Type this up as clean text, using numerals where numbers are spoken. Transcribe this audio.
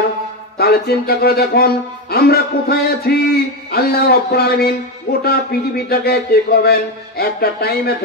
তাহলে চিন্তা করে দেখুন আমরা কোথায় আছি। আল্লাহ রাব্বুল আলামিন গোটা পৃথিবীটাকে কি করবেন, একটা টাইমে।